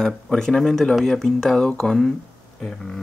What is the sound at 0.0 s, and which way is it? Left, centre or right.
Speech, centre.